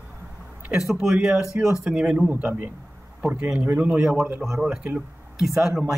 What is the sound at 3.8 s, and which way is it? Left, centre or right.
Speech, right.